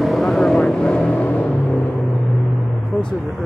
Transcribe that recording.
Not Irvine, but closer to